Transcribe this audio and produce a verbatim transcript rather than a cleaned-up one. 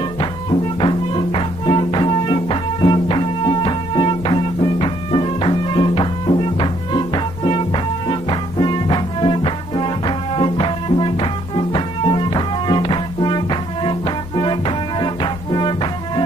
(no speech)